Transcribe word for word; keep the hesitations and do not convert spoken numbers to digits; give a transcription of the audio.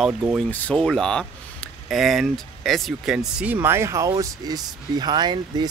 Going solar. And as you can see, my house is behind this.